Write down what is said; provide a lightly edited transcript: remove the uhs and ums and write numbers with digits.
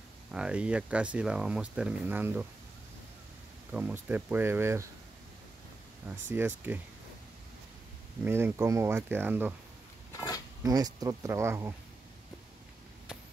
Ahí ya casi la vamos terminando, como usted puede ver. Así es que miren cómo va quedando nuestro trabajo.